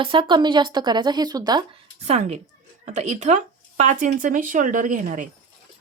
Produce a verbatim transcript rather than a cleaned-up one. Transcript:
कसा कमी जास्त करायचा हे सुद्धा सांगेन. आता इथं पाच इंच मी शोल्डर घेणार आहे.